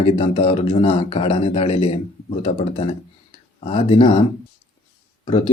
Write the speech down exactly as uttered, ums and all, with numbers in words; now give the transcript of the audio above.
ಆಗಿದ್ದಂಥ ಅರ್ಜುನ ಕಾಡಾನೆ ದಾಳಿಲಿ ಮೃತಪಡ್ತಾನೆ. ಆ ದಿನ ಪ್ರತಿ.